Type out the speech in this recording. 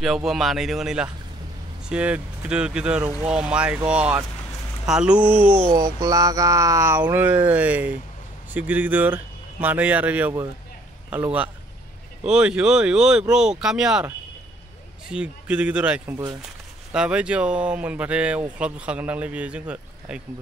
बेयावबो मानै दङ नैला, एसे गिदिर गिदिर। अ माइ गड, भालुक लागाव नै एसे गिदिर गिदिर मानै आरो बेयावबो भालुकआ। ओइ ओइ ओइ ब्र, काम यार। जि गिदिर गिदिर आइखोमबो दाबायदियाव मोनबाथाय अख्लाबजोबखागोनदांलै बेयो जोंखौ आइखोमबो।